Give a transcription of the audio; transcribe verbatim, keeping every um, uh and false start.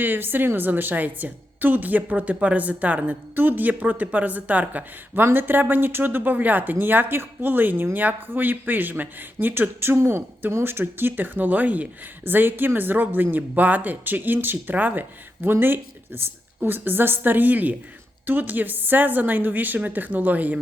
Все рівно залишається. Тут є протипаразитарне, тут є протипаразитарка. Вам не треба нічого додати, ніяких полинів, ніякої пижми. Нічого. Чому? Тому що ті технології, за якими зроблені БАДи чи інші трави, вони застарілі. Тут є все за найновішими технологіями.